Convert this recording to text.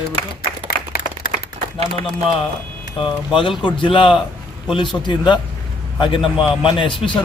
ಹೇಳ್ಬಿಟ್ಟು ನಾನು ನಮ್ಮ ಬಾಗಲಕೋಟೆ ಜಿಲ್ಲಾ ಪೊಲೀಸ್ ವತಿಯಿಂದ ಹಾಗೆ ನಮ್ಮ ಮಾನ್ಯ SP sir.